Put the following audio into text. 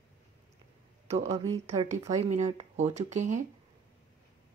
तो अभी 35 मिनट हो चुके हैं।